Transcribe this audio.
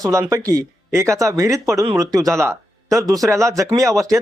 अस्वलांपैकी एकाचा विहिरीत पडून मृत्यू झाला, तर दुसऱ्याला जखमी अवस्थेत.